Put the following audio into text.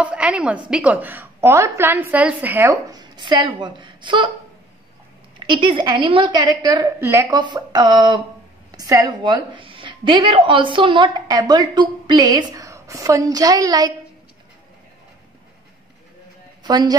Of animals, because all plant cells have cell wall. So it is animal character, lack of cell wall. They were also not able to place fungi like.